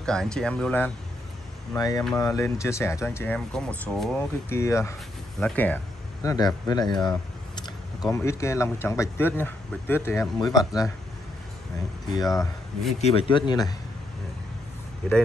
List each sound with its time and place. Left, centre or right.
0.0 s speech: centre
12.1 s speech: centre